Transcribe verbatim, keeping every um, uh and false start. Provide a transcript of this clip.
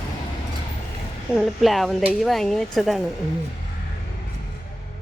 നല്ല പ്ലാവും തൈ വാങ്ങി വെച്ചതാണ്.